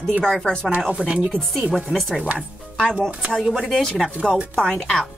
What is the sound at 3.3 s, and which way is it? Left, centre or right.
Speech, centre.